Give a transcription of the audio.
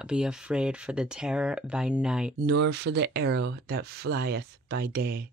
Be afraid for the terror by night, nor for the arrow that flieth by day.